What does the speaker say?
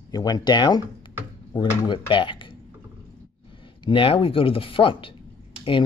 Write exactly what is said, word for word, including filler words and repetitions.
It went down, we're gonna move it back. Now we go to the front and